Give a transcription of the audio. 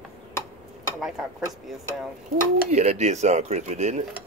I like how crispy it sounds. Ooh, yeah, that did sound crispy, didn't it?